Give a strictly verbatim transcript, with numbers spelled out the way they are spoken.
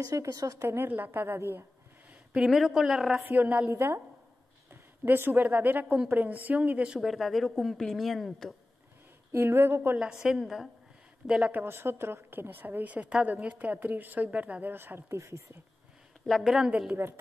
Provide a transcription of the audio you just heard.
Eso hay que sostenerla cada día. Primero con la racionalidad de su verdadera comprensión y de su verdadero cumplimiento, y luego con la senda de la que vosotros, quienes habéis estado en este atril, sois verdaderos artífices. Las grandes libertades.